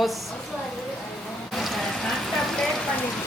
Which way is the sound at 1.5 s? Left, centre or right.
Centre.